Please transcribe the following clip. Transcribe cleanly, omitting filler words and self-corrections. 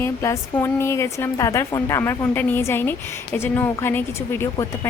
Plus phone নিয়ে গেছিলাম, দাদার ফোনটা, আমার ফোনটা নিয়ে যাইনি, এজন্য ওখানে কিছু ভিডিও করতে পারি।